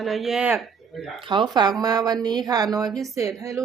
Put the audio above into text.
น้อยแยก เขาฝากมาวันนี้ค่ะ น้อยพิเศษให้ลูก